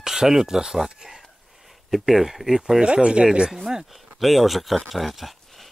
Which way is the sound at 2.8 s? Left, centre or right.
Right.